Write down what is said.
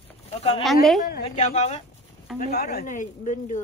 Con Ăn đi. Nó cho con á. Ăn đi. Có rồi. Này bên đường.